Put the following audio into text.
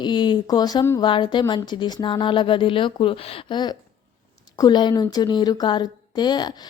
కోసం వాడితే మంచిది. స్నానాల గదిలో కుళాయి నుంచి నీరు కారితే.